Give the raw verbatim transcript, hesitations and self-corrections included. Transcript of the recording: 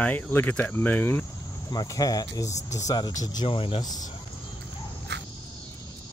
Look at that moon. My cat has decided to join us.